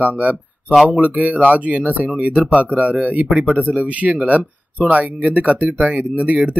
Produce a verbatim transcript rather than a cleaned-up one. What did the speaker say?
So அவங்களுக்கு ராஜு என்ன செய்யணும்னு எதிர்பார்க்குறாரு, இப்படிப்பட்ட சில விஷயங்களை ஸோ நான் இங்கேருந்து கற்றுக்கிட்டேன், இது இங்கேருந்து எடுத்து.